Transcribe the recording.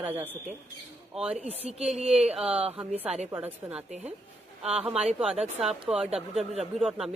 जा सके और इसी के लिए हम ये सारे प्रोडक्ट्स बनाते हैं। हमारे प्रोडक्ट्स आप www.